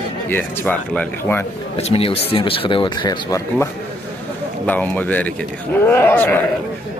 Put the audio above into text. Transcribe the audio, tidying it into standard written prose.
ياه تبارك الله الاخوان، 68 باش خداو هاد الخير تبارك الله. اللهم بارك الاخوان تبارك الله.